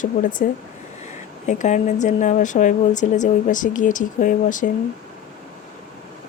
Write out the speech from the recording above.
পড়েছে। এই কারণের জন্য আবার সবাই বলছিল যে ওই পাশে গিয়ে ঠিক হয়ে বসেন।